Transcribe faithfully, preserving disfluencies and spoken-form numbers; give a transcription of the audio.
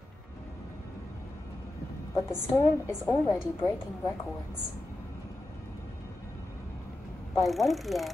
But the storm is already breaking records. By one P M.